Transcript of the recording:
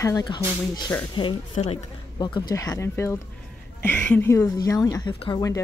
Had like a Halloween shirt, okay? So like, welcome to Haddonfield. And he was yelling at his car window.